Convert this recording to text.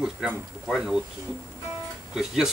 Прям буквально вот. То есть я